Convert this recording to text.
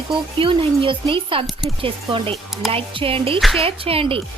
Q9 news ని subscribe చేసుకోండి, like చేయండి, షేర్ చేయండి.